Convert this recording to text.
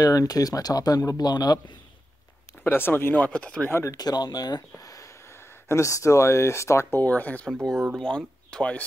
In case my top end would have blown up. But as some of you know, I put the 300 kit on there. And this is still a stock bore. I think it's been bored twice.